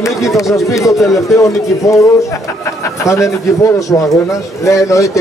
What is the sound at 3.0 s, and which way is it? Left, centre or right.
Speech, left.